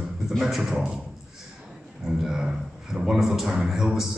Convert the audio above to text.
with the Metropole. And had a wonderful time in Hilversum.